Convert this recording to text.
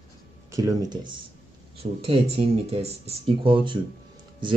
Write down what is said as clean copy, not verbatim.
kilometers. So 13 meters is equal to